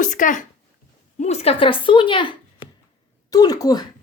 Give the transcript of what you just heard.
Муська, Муська красуня, тульку.